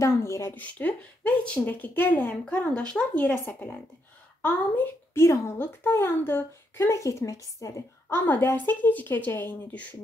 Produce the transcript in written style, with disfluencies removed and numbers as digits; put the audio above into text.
Yerə düşdü və içindəki qələm, karandaşlar yerə səpələndi. Amir bir anlıq dayandı, kömək etmək istədi, amma dərsə gecikəcəyini düşünüb.